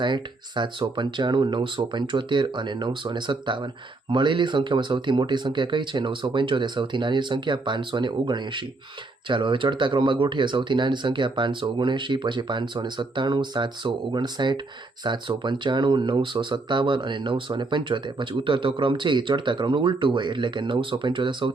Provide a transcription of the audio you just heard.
60, 795, 975 અને 957. મળેલી સંખ્યામાં સૌથી મોટી સંખ્યા કઈ છે? 975. સૌથી નાની સંખ્યા 579. ચાલો, હવે ચડતા ક્રમમાં ગોઠવીએ. સૌથી નાની સંખ્યા 579, પછી 597, 759, 795, 957 અને 975. પછી ઉતરતો ક્રમ છે એ ચડતા ક્રમનું ઉલટું હોય, એટલે કે 975 સૌથી.